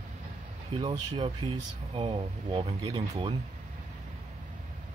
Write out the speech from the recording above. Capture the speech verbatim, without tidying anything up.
Hiroshima Peace，哦，和平紀念館。